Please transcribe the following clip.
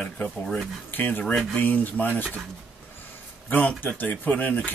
Got a couple red cans of red beans minus the gunk that they put in the